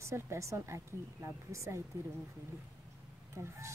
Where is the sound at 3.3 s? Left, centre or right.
Right.